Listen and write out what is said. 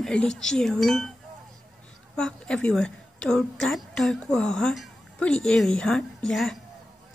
Lichiru. Rock everywhere. Though that dark wall, huh? Pretty eerie, huh? Yeah.